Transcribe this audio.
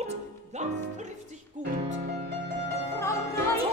Das trifft sich gut. Frau.